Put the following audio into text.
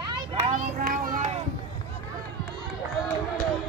Bravo, bravo, dai.